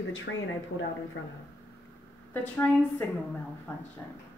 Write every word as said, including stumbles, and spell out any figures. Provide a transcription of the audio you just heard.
The train I pulled out in front of. The train signal malfunctioned.